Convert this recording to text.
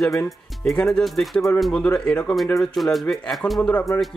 যাবেন। এখানে জাস্ট দেখতে পারবেন বন্ধুরা এরকম ইন্টারফেস চলে আসবে। এখন বন্ধুরা আপনারা কি